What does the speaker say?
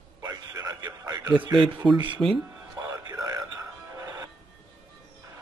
Display it full screen.